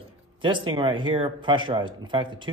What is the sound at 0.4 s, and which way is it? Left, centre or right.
Speech, centre.